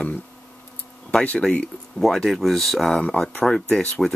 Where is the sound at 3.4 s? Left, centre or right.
Centre.